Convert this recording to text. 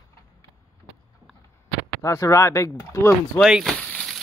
That's a right big balloon sweep.